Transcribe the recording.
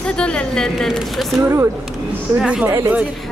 هدول شو اسمه؟ الورود. ورود.